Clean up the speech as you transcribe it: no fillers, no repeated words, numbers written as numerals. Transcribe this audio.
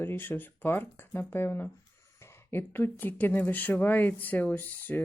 Скоріше, парк, напевно. І тут тільки не вишивається ось.